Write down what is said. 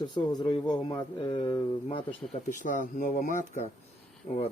Всього з ройового маточника пішла нова матка. От.